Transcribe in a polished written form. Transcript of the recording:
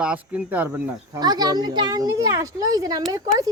আঁশ কিনতে পারবেন না। আগে আপনি টান নিয়ে আসলোই যে আমি কইছি।